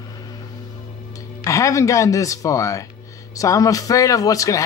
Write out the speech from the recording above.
I haven't gotten this far, so I'm afraid of what's gonna